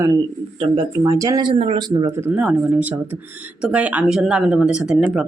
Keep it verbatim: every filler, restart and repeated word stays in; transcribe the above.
Back to my channel Sandhya blog. Sandhya ব্লগে তোমাদের অনেক অনেক স্বাগত। তো গাই, আমি সন্ধ্যা, আমি তোমাদের সাথে নিয়ে ব্লগ।